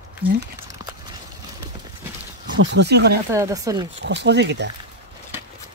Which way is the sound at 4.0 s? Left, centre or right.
Right.